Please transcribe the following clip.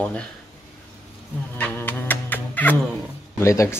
Beli.